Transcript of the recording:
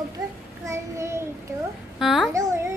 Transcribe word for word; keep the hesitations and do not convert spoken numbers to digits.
ആ.